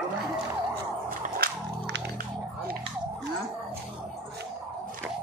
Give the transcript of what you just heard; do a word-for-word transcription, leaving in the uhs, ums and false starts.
Ha?